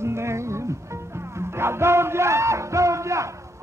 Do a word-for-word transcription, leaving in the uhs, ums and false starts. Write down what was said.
Colombia, Colombia.